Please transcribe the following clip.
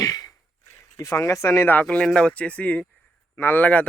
ఈ ఫంగస్ అనేది ఆకుల నిండా వచ్చేసి నల్లగా.